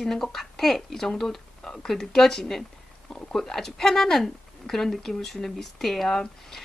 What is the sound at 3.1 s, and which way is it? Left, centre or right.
Speech, left.